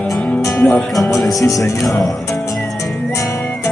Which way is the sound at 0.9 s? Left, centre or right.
Left.